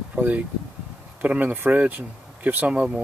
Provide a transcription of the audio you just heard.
Probably put them in the fridge and give some of them